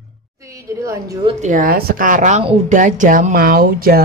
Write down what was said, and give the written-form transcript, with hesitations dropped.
Jadi lanjut ya, sekarang udah jam mau jam.